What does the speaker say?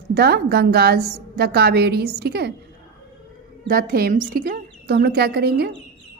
The Gangas, the Kaveris, ठीक है, the Thames, ठीक है। तो हम लोग क्या करेंगे?